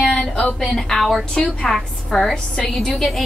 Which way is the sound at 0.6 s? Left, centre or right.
Centre.